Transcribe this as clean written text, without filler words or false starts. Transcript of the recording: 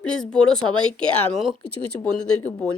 Please বলো সবাইকে, আমিও কিছু কিছু বন্ধুদেরকে বলি।